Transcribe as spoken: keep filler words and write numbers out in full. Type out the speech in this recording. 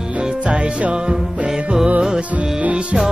再相会何时相？